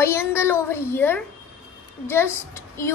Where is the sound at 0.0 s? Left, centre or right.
Centre.